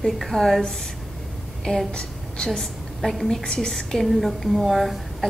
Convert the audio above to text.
because it just like makes your skin look more